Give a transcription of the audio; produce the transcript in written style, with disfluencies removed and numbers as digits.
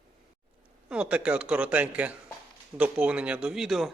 Ну, от таке от коротеньке доповнення до відео.